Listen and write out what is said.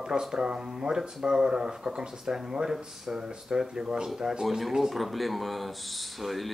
Вопрос про Морица Бауэра. В каком состоянии Мориц? Стоит ли его ожидать? У него проблемы с или